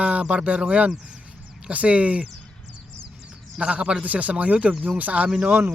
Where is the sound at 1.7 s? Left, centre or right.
Right.